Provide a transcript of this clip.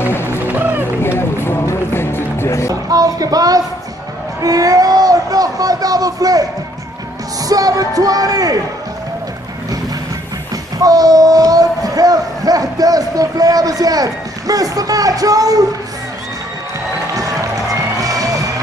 Aufgepasst! Ja, nochmal Double Flip! 720! Und der fetteste Flair bis jetzt, Mr. Matt Jones!